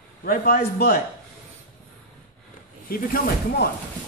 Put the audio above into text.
Right by his butt. Keep it coming. Come on.